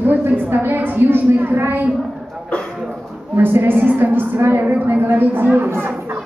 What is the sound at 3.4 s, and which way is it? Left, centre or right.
A woman's voice, right.